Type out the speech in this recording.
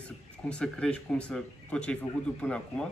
Cum să crești, tot ce ai făcut tu până acum.